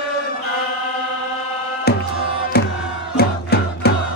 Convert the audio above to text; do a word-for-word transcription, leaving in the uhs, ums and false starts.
(no speech)